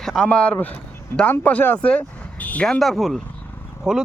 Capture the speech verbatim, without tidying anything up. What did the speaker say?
আমার ডান পাশে আছে গেন্দা ফুল, হলুদ।